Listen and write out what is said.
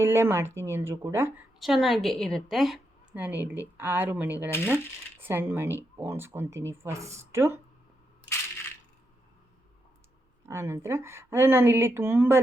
ಇಲ್ಲೇ ಮಾಡ್ತೀನಿ ಅಂದರೂ ಕೂಡ ಚೆನ್ನಾಗೇ ಇರುತ್ತೆ. ನಾನಿಲ್ಲಿ 6 ಮಣಿಗಳನ್ನು ಸಣ್ಣ ಮಣಿ ಪೋಣಿಸ್ಕೊತೀನಿ ಫಸ್ಟು. ಆನಂತರ ಅಂದರೆ ನಾನಿಲ್ಲಿ ತುಂಬ.